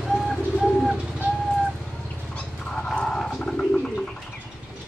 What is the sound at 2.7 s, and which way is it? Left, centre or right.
Bird, centre.